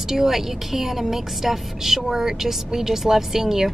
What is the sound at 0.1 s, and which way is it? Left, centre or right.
A woman's voice, centre.